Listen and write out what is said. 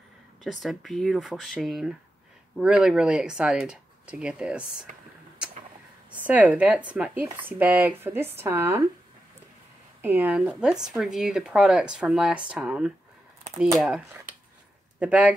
Just a beautiful sheen. Really, really excited to get this. So that's my Ipsy bag for this time. And let's review the products from last time. The bag.